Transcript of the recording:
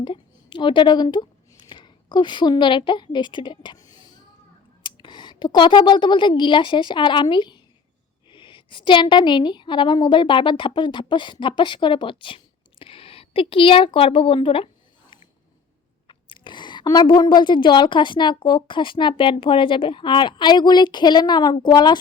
ওইটারও কিন্তু খুব সুন্দর একটা রেস্টুরেন্ট। তো কথা বলতে বলতে গিলা শেষ, আর আমি স্ট্যান্ডটা নেইনি, আর আমার মোবাইল বারবার ধাপ্পাস ধাপ্পাস ধাপ্পাস করে পড়ছে। তো কী আর করবো বন্ধুরা, আমার বোন বলছে জল খাস না, কোক খাস না, পেট ভরে যাবে। আর এগুলি খেলে না আমার গলা।